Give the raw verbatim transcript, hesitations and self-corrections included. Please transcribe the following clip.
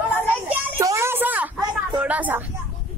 थोड़ा सा थोड़ा सा।